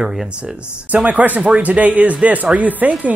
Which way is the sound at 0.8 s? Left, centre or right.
Right.